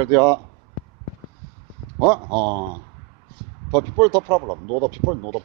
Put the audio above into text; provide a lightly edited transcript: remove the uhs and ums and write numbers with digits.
The people the problem, no the people no the.